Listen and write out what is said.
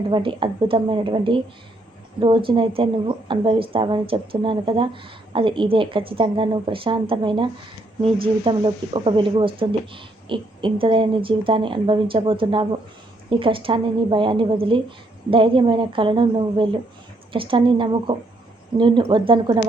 అద్భుతమైనటువంటి రోజునైతే నువ్వు అనుభవిస్తావని చెప్తున్నాను కదా, అది ఇదే. ఖచ్చితంగా నువ్వు ప్రశాంతమైన నీ జీవితంలోకి ఒక వెలుగు వస్తుంది. ఇంతదైన నీ జీవితాన్ని అనుభవించబోతున్నావు. నీ కష్టాన్ని, నీ భయాన్ని వదిలి ధైర్యమైన కలను నువ్వు వెళ్ళు. కష్టాన్ని నమ్ముకో. నిన్ను వద్దనుకున్న.